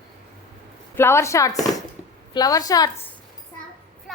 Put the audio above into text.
Flower shots, flower shots.